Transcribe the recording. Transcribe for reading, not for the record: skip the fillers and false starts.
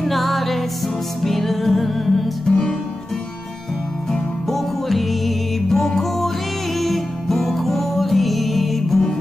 Suspinând. Bucurii, bucurii, bucurii, bucurii.